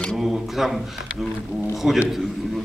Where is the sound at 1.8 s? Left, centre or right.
Centre.